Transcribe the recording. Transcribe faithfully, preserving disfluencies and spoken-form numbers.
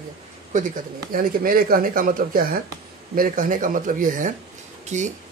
कोई दिक्कत नहीं। यानी कि मेरे कहने का मतलब क्या है, मेरे कहने का मतलब ये है कि।